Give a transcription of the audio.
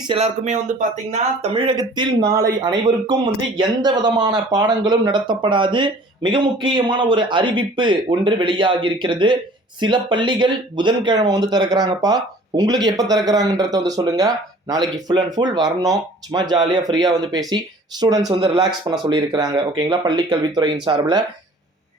எல்லாருக்குமே வந்து பார்த்தீங்கன்னா தமிழகத்தில் நாளை அனைவருக்கும் வந்து எந்த விதமான பாடங்களும் நடத்தப்படாது. மிக முக்கியமான ஒரு அறிவிப்பு ஒன்று வெளியாகி இருக்கிறது. சில பள்ளிகள் புதன்கிழமை வந்து திறக்கிறாங்கப்பா. உங்களுக்கு எப்போ திறக்கிறாங்கன்றத வந்து சொல்லுங்க. நாளைக்கு full and full வரணும். சும்மா ஜாலியாக ஃப்ரீயாக வந்து பேசி ஸ்டூடெண்ட்ஸ் வந்து ரிலாக்ஸ் பண்ண சொல்லியிருக்கிறாங்க. ஓகேங்களா? பள்ளி கல்வித்துறையின் சார்பில்.